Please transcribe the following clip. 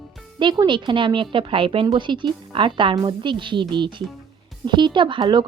দেখুন, এখানে আমি একটা ফ্রাই প্যান বসিয়েছি আর তার মধ্যে ঘি দিয়েছি। ঘিটা ভালো।